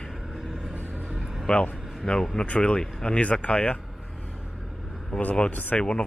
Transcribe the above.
Well, no, not really. An izakaya. I was about to say one of